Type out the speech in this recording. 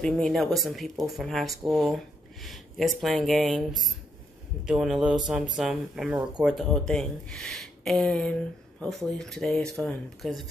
Be meeting up with some people from high school, just playing games, doing a little something, something. I'm gonna record the whole thing, and hopefully today is fun, because if